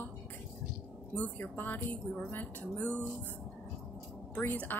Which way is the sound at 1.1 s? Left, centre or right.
Left.